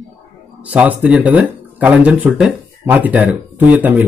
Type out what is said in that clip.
சாஸ்திரின்றது கலைஞர்னு சொல்லிட்டு மாத்திட்டாரு தூய தமிழ்.